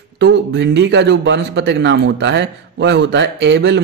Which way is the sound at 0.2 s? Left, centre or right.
Right.